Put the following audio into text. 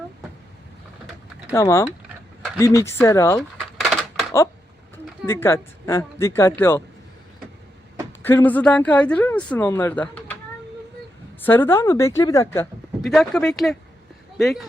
Tamam. Bir mikser al. Hop. Dikkat. Heh, dikkatli ol. Kırmızıdan kaydırır mısın onları da? Sarıdan mı? Bekle bir dakika. Bir dakika bekle. Bekle.